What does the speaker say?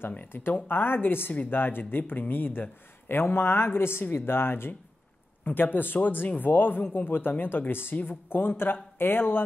Então, a agressividade deprimida é uma agressividade em que a pessoa desenvolve um comportamento agressivo contra ela.